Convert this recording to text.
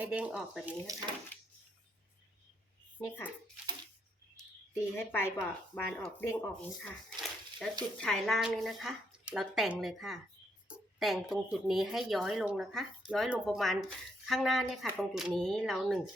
ให้เด้งออกแบบนี้นะคะ นี่ค่ะ ตีให้ปลายบานออกเด้งออกนี้ค่ะ แล้วจุดชายล่างนี้นะคะ เราแต่งเลยค่ะ แต่งตรงจุดนี้ให้ย้อยลงนะคะ ย้อยลงประมาณข้างหน้าเนี่ยค่ะ ตรงจุดนี้เรา1